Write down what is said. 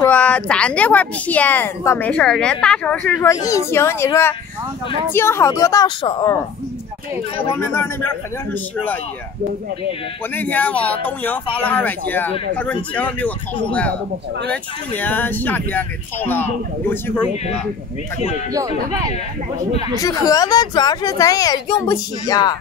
说咱这块偏倒没事儿，人大城市说疫情，你说进好多到手。套方便袋那边肯定是湿了也。我那天往东营发了200斤，他说你千万别给我套后袋子，因为去年夏天给套了有几捆5个，还给我。有的呗，纸壳子主要是咱也用不起呀。